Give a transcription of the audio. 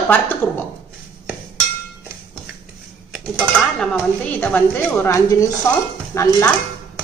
வறுத்துக்குருவோம். இப்போப்பா நம்ம வந்து இதை வந்து ஒரு 5 நிமிஷம் நல்லா.